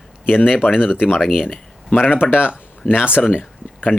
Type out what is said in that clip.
എന്നേ പണി നിർത്തി മടങ്ങിയേനെ. മരണപ്പെട്ട നാസറിന്.